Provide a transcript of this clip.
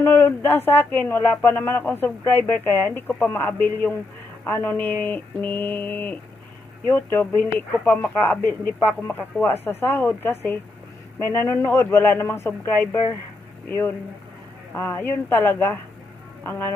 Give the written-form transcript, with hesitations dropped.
Nanonood na sa akin, wala pa naman akong subscriber, kaya hindi ko pa maabil yung ano ni YouTube, hindi ko pa makaabil, hindi pa ako makakuha sa sahod kasi may nanonood, wala namang subscriber. Yun. Yun talaga ang ano.